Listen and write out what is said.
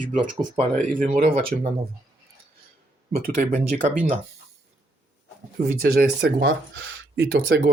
Bloczków parę i wymurować ją na nowo. Bo tutaj będzie kabina. Tu widzę, że jest cegła i to cegła.